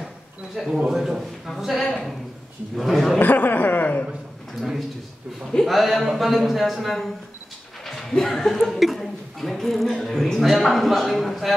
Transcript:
Aku sih. Hal yang paling saya senang, hal yang paling saya